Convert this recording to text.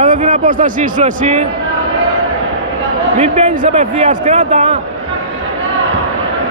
Κράτα την απόστασή σου εσύ. Μην μπαίνεις απευθείας, κράτα.